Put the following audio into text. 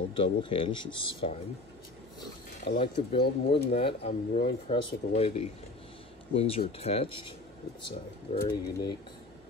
Double hinge, it's fine. I like the build. More than that, I'm really impressed with the way the wings are attached. It's very unique.